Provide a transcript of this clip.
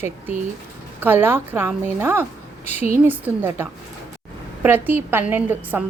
శక్తి కాలక్రమేణా క్షీణిస్తుందట. ప్రతి 12.